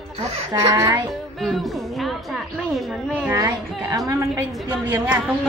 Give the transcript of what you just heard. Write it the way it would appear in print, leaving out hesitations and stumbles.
ทบซ้าย ไม่เห็นเหมือนแม่ ซ้ายก็เอามามันเป็นเหลี่ยมๆไงตรง